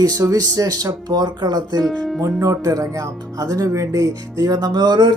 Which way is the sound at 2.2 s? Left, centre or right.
Right.